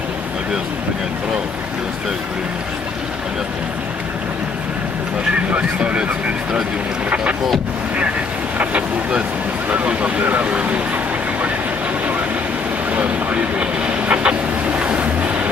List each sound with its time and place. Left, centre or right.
5.6 s speech: right
8.5 s speech: right
10.1 s speech: right
10.5 s speech: right
12.9 s vehicle: right
14.1 s boat: right